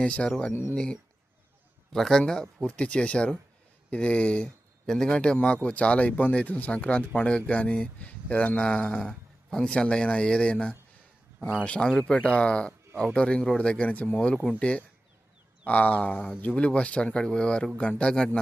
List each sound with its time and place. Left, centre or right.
0.0 s speech: left
0.5 s speech: left
1.9 s speech: centre
2.6 s speech: left
4.4 s a sound: centre
5.0 s a man's voice: left
9.7 s speech: left
15.6 s a sound: left
16.3 s speech: left